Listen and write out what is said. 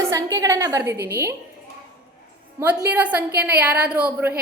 ಸಂಖ್ಯೆಗಳನ್ನ ಬರ್ದಿದ್ದೀನಿ. ಮೊದಲಿರೋ ಸಂಖ್ಯೆನ ಯಾರಾದರೂ ಒಬ್ರು.